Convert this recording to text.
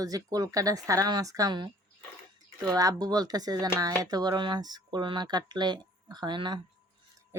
যে কলকাটা সারা মাছ খামু। তো আব্বু বলতেছে যে না, এত বড় মাছ কোল না কাটলে হয় না।